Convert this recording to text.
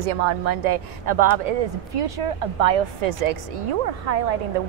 On Monday. Now, Bob, it is Future of Biophysics. You are highlighting the